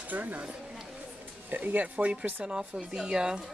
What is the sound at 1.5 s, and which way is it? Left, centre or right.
Speech, right.